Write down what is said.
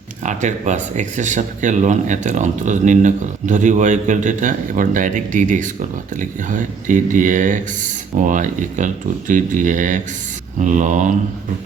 8-এর 5, এক্সের সাপেক্ষে লন এতের অন্তরজ নির্ণয় করো। ধরি Y equal to এটা, এবার direct D dx করবা, তাহলে কি হয়? D dx y equal to d dx ln।